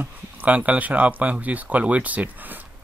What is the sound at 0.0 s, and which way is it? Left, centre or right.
Speech, right.